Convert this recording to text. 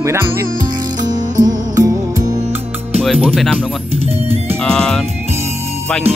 15 chứ. 14,5 đúng không? Vành.